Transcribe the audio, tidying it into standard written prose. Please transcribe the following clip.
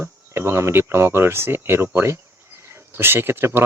এবং আমি ডিপ্লোমা করেছি এর উপরে। তো সেক্ষেত্রে বলা